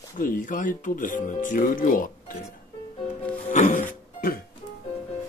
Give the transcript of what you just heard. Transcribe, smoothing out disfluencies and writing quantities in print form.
これ意外とですね、重量あって。